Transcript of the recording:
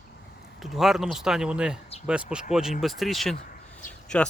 Тут в гарному стані вони, без пошкоджень, без тріщин. Часто.